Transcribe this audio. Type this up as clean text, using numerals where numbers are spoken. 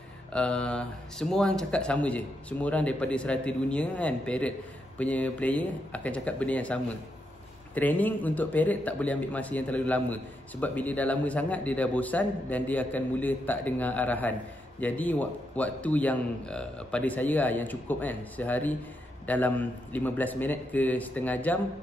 Semua orang cakap sama je. Semua orang daripada serata dunia kan, parrot punya player akan cakap benda yang sama. Training untuk parrot tak boleh ambil masa yang terlalu lama, sebab bila dah lama sangat dia dah bosan dan dia akan mula tak dengar arahan. Jadi waktu yang pada saya lah yang cukup kan, sehari dalam 15 minit ke setengah jam.